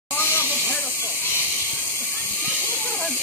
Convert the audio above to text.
Off a pedestal.